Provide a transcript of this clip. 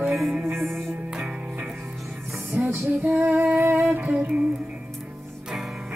सजदा करूं।